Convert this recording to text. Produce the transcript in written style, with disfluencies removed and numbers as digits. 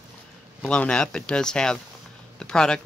Blown up. It does have the product